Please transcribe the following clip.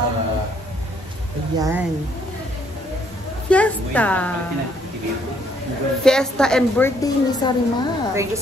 Ayan. Fiesta. Fiesta and birthday ni Sarima. Thank you.